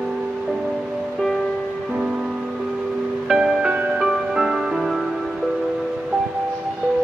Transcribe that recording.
(no speech)